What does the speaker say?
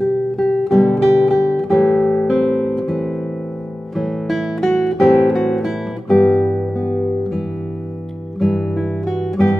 (no speech)